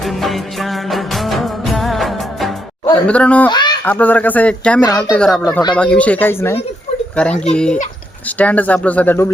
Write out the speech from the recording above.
तर मित्रांनो, आपलं जरा कसं आहे, कॅमेरा हलतोय जरा आपला थोडा, बाकी विषय काहीच नाही, कारण की स्टँडच आपलं सध्या.